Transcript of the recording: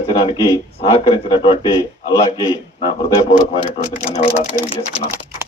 సహకరించినటువంటి అల్లాకి నా హృదయపూర్వకమైనటువంటి ధన్యవాదాలు తెలియజేస్తున్నాను.